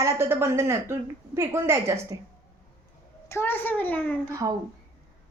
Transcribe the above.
तो तर बंद नाही, तू फेकून द्यायचे असते. थोडंसं वेळानंतर. हो.